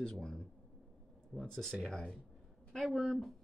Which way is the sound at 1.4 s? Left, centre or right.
Centre.